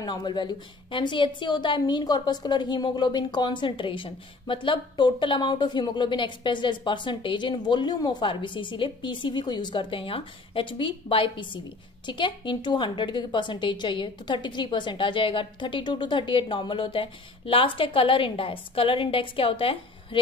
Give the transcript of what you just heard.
Normal value. MCHC होता है mean corpuscular haemoglobin concentration, मतलब total amount of haemoglobin expressed as percentage in volume of RBC, इसीलिए PCV को use करते हैं यहाँ, HB by PCV, ठीक है, इंटू 100 क्योंकि परसेंटेज चाहिए तो 33% आ जाएगा, 32 to 38 normal होता है। लास्ट है colour index. Colour index क्या होता है?